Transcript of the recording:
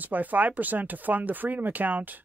By 5% to fund the Freedom Account.